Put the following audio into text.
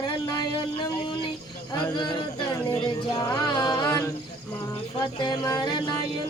নয়ন মুনি হযরত আলীর জান, মা ফাতেমার নয়ন।